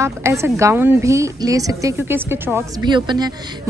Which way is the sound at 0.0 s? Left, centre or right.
Centre.